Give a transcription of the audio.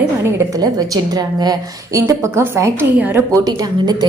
மறைவான இடத்துல வச்சிடுறாங்க. இந்த பக்கம் ஃபேக்டரி யாரோ போட்டிட்டாங்கன்னு.